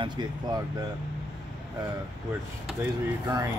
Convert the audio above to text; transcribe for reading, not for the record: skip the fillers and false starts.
Get clogged up, which these are your drains.